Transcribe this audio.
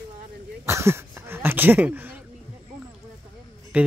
¿A quién?